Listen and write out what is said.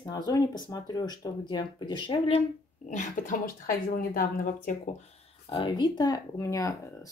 На Озоне посмотрю, что где подешевле, потому что ходила недавно в аптеку Вита. У меня